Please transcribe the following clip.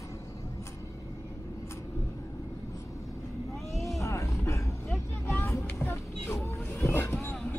There's a down the pool.